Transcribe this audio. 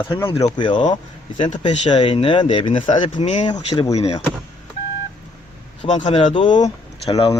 설명드렸고요. 이 센터 fascia에 있는 내비는 싸 제품이 확실해 보이네요. 후방 카메라도 잘 나오는.